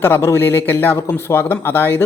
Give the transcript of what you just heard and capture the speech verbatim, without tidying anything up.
Rubber വിലയിലേക്ക് എല്ലാവർക്കും സ്വാഗതം. അതായത്.